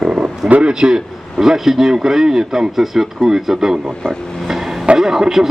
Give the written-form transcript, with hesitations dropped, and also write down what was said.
До речі, в Західній Україні там це святкується давно. Так. А я хочу.